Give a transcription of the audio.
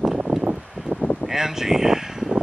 Angie.